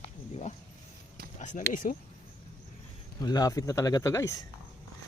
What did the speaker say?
Di ba? Taas na guys, oh. Malapit na talaga to guys.